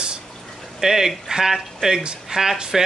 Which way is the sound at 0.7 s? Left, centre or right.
Centre.